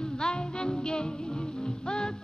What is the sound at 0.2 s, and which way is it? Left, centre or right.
Music, left.